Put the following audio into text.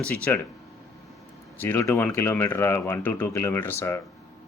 ఇచ్చాడు. 0 to 1 కిలోమీటరా, 1 to 2 కిలోమీటర్సా?